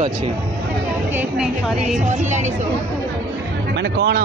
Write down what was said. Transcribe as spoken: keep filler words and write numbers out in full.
ଅଛି। କେକ୍ ନାହିଁ, ସରି। ସରିଲାଣି ସବୁ। ମାନେ କ'ଣ?